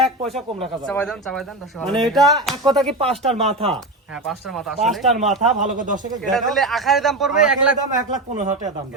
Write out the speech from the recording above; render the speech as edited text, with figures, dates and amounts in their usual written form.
এক পয়সা কম রাখা যাবে। চাপাই দেন, চাপাই দেন দর্শক। মানে এটা এক কথা কি পাঁচটার মাথা। হ্যাঁ, পাঁচটার মাথা আসলে। পাঁচটার মাথা ভালো করে দর্শকের এটা দিলে আখারের দাম পড়বে 1 লাখ দাম 1,15,000 টাকা দাম।